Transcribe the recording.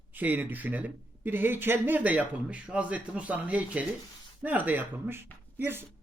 Şeyini düşünelim. Bir heykel nerede yapılmış? Hazreti Musa'nın heykeli nerede yapılmış? Bir